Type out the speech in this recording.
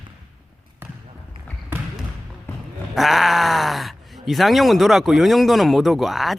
아, 이상용은 돌았고 윤영도는 못 오고. 아.